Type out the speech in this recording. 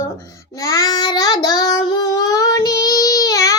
Narad Muni.